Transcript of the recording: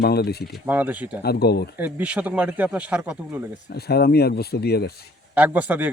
বাংলাদেশিতে। বাংলাদেশিটা। আর গোবর। এই 20 শতক মাটিতে আপনার সার কতগুলো লেগেছে? সার আমি এক বস্তা দিয়ে গেছি। এক বস্তা দিয়ে।